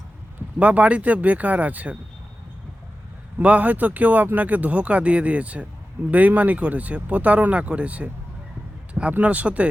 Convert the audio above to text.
বা বাড়িতে বেকার আছেন, বা হয়তো কেউ আপনাকে ধোকা দিয়ে দিয়েছে, বেইমানি করেছে, প্রতারণা করেছে আপনার সাথে।